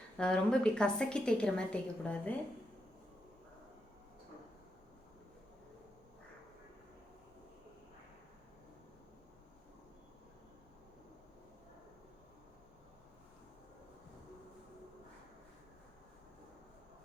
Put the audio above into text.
ரொம்ப இப்படி கசக்கி தேய்க்கிற மாதிரி தேய்க்கக்கூடாது.